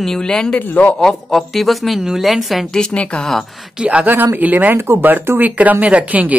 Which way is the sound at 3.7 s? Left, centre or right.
Right.